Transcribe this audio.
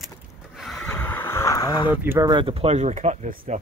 I don't know if you've ever had the pleasure of cutting this stuff.